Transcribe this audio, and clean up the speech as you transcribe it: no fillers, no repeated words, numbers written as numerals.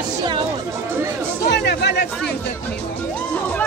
Валя, Валя всіх затмила.